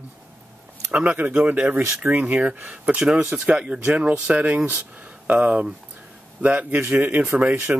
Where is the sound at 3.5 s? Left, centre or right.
Centre.